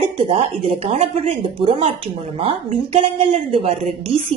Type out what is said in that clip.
அடுத்ததா இதுல காணப்படுற இந்த புறமாற்றி மூலமா மின்கலங்கள்ல இருந்து வர்ற டிசி